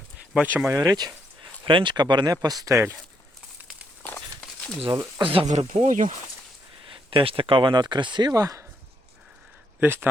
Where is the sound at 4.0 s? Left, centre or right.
Left.